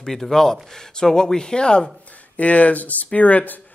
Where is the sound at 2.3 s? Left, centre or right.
Left.